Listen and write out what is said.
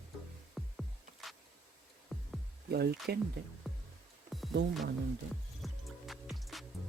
10개인데? 너무 많은데?